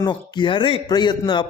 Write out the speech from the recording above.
ક્યારેય પ્રયત્ન.